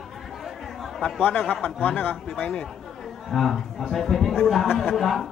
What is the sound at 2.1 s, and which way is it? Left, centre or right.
A man's voice, centre.